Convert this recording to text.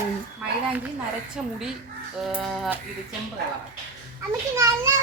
മൈലാഞ്ചി നരച്ച മുടി, ഇത് ചെമ്പ് കളറാണ്. അമ്മയ്ക്ക് നല്ല.